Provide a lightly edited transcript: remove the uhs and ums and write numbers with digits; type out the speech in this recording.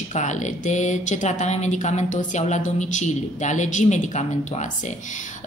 De ce tratament medicamentos iau la domiciliu, de alergii medicamentoase.